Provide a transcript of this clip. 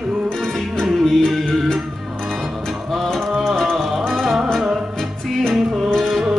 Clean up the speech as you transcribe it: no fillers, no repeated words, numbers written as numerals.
有情义，啊，情何。